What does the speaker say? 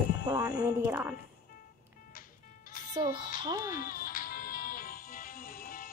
Hold on, I need to get on. So hard.